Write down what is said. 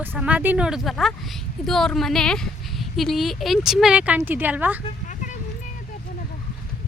ಸಮಾಧಿ ನೋಡಿದ್ವಲ್ಲ, ಇದು ಅವ್ರ ಮನೆ. ಇಲ್ಲಿ ಹೆಂಚ್ ಮನೆ ಕಾಣ್ತಿದ್ಯಲ್ವಾ?